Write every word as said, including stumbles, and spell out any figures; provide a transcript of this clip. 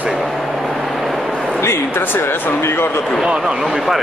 Lì in Trastevere, adesso non mi ricordo più. No, no, non mi pare.